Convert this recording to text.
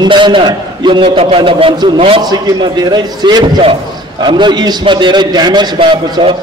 हुँदैन। यो म तपाईँलाई भन्छु, नर्थ सिक्किममा धेरै सेफ छ, हाम्रो इस्टमा धेरै ड्यामेज भएको छ।